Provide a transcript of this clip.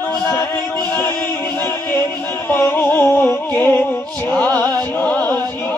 के पाँव के छालों की।